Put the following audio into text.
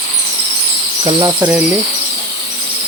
ಕಲ್ಲಾಸರೆಯಲ್ಲಿ.